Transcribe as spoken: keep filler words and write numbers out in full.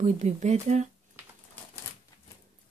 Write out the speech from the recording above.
Would be better.